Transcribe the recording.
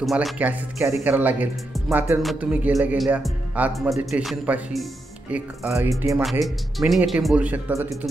तुम्हाला कॅशच कॅरी करावं लागेल. माथेरानमध्ये तुम्ही गेल्या गेल्या आतमध्ये स्टेशनपाशी एक ATM आहे, मिनी ATM बोलू शकता, तर तिथून.